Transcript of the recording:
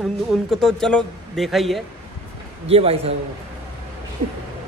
उनको तो चलो देखा ही है। ये भाई साहब।